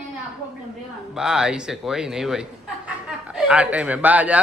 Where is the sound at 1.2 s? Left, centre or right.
Centre.